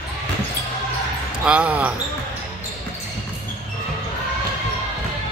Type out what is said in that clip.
Ah.